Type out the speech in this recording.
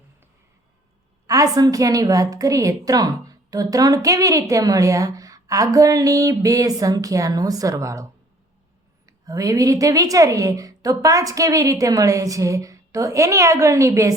આ સંખ્યાની વાત કરીએ 3, તો 3 કેવી રીતે મળ્યા? આગળની બે સંખ્યાનો સરવાળો. હવે એવી રીતે વિચારીએ તો 5 કેવી રીતે મળે છે? તો એની આગળની બે.